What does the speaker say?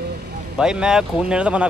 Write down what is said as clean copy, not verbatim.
भाई मैं खून देने से मना।